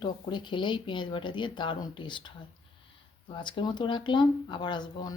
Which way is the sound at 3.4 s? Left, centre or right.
Centre.